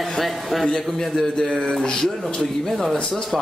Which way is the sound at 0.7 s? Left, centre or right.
Centre.